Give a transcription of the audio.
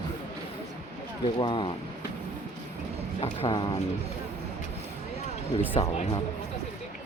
เรียกว่า อาคาร หรือเสานะครับ